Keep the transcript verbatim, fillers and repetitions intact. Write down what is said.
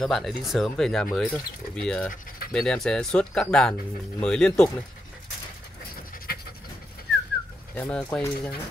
Các bạn ấy đi sớm về nhà mới thôi, bởi vì bên em sẽ xuất các đàn mới liên tục này. Em quay ra.